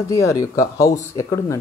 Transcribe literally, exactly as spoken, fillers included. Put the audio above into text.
భారతీయార్ యొక్క హౌస్ ఎక్కడుందంటే.